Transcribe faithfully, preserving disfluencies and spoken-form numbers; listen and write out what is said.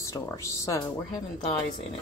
Store. So we're having thighs in it.